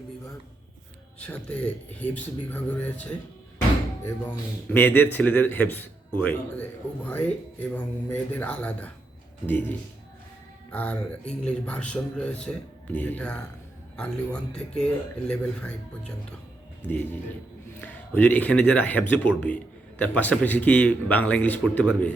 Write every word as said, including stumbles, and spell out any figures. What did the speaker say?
বিভাগ, সাথে হিফজ বিভাগ রয়েছে এবং মেয়েদের, ছেলেদের হেফজ উভয়। উভয় এবং মেয়েদের আলাদা। জি জি। আর ইংলিশ ভার্সন রয়েছে, জি। যেটা আর্লি ওয়ান থেকে লেভেল ফাইভ পর্যন্ত। জি জি জি হুজুর, এখানে যারা হেফজে পড়বে, তার পাশাপাশি কি বাংলা, ইংলিশ পড়তে পারবে?